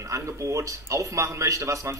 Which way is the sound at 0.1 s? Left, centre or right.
Right.